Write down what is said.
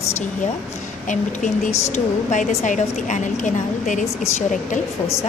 Here, and between these two, by the side of the anal canal, there is ischiorectal fossa.